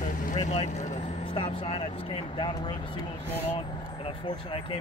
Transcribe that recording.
The red light or the stop sign, I just came down the road to see what was going on, and unfortunately I came.